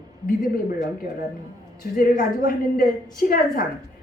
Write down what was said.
믿음의 블럭이라는 주제를 가지고 하는데 시간상.